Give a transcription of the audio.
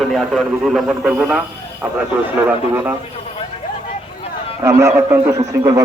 আচরণ বিধি লঙ্ঘন করব না, আমরা কেউ স্লোগান দিব না, আমরা অত্যন্ত সুশৃঙ্খল।